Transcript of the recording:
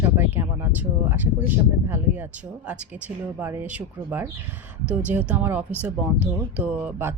সবাই কেমন আছো? আশা করি সবাই ভালোই আছো। আজকে ছিল বারে শুক্রবার, তো যেহেতু আমার অফিসও বন্ধ, তো।